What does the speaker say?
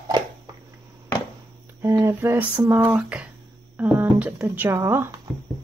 Versamark and the jar.